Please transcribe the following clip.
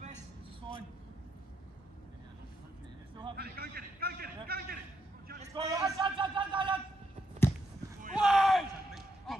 This is fine. Still happy. Go get it, go get it, go get it. Go on, lads, lads, lads, lads, lads. Away!